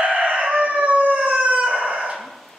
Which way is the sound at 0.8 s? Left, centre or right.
Right.